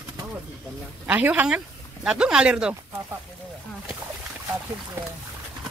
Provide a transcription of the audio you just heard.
Ah, hiu hangan. Nah, tu ngalir tu.